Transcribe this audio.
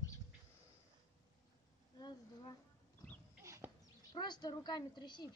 Раз, два. Просто руками тряси.